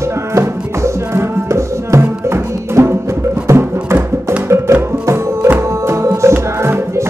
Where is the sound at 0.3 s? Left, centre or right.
Right.